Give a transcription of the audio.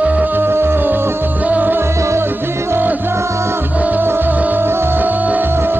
Života.